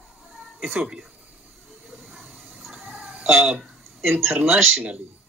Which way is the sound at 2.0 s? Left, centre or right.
Centre.